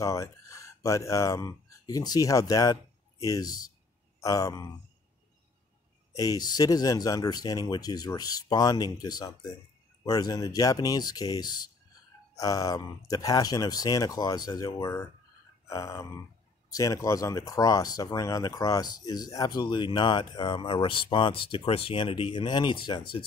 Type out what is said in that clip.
Saw it. But you can see how that is a citizen's understanding which is responding to something. Whereas in the Japanese case, the Passion of Santa Claus, as it were, Santa Claus on the cross, suffering on the cross, is absolutely not a response to Christianity in any sense.